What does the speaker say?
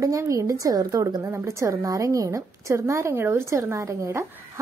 ഇവിടെ ഞാൻ വീണ്ടും ചേർത്ത് കൊടുക്കുന്നത് നമ്മുടെ ചെറുനാരങ്ങയാണ്. ഒരു ചെറുനാരങ്ങയുടെ